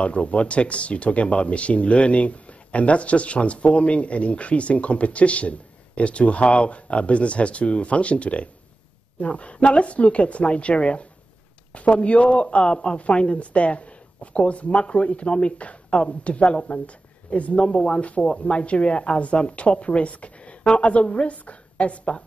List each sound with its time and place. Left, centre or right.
0.0 s speech: left